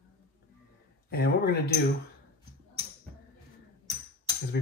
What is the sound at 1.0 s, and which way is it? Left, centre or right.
Speech, left.